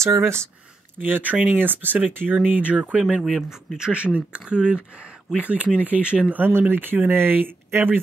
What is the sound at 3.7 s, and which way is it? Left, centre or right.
Speech, right.